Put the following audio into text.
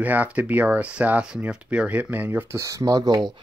You have to be our assassin. You have to be our hitman. You have to smuggle.